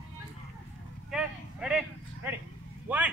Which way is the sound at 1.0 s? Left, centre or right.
Centre.